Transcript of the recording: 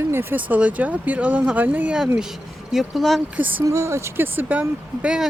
Nefes alacağı bir alan haline gelmiş. Yapılan kısmı açıkçası ben beğendim.